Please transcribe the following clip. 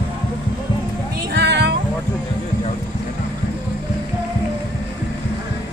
你好。我自己就调。